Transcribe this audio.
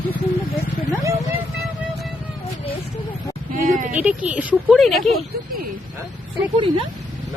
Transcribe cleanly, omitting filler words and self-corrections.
কি সুন্দর দেখতে না? এটা কি সুপুরি নাকি? সুপুরি না?